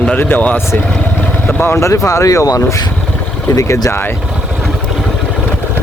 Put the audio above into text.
Boundary দেওয়া আছে, তা বাউন্ডারি পার হইয়াও মানুষ এদিকে যায়।